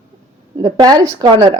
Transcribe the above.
இந்த Paris corner.